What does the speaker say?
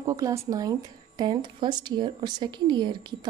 आपको class 9th, 10th, first year और second year की।